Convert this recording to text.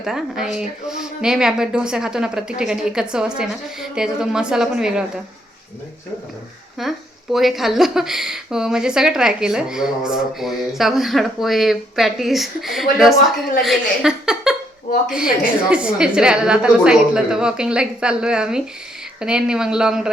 होता. आणि नेहमी आपण डोसा खातो ना, प्रत्येक ठिकाणी एकच चव असते ना, त्याचा तो मसाला पण वेगळा होता. हां, पोहे खाल्लं हो, म्हणजे सगळं ट्राय केलं. साबुदाणा, पोहे. साबुदाणा, पोहे, पॅटीस. वॉकिंगला गेले, वॉकिंगला गेले. श्रेयाला जाताना सांगितलं होतं वॉकिंगला चाललोय आम्ही, पण यांनी मग लॉंग.